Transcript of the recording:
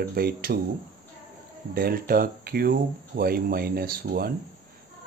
By 2 delta cube y minus 1.